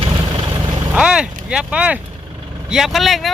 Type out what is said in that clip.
เอ้ยเหยียบไป เหยียบคันเร่งนะ